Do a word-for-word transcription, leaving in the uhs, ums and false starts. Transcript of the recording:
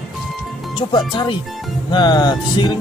Coba cari. Nah, di sini.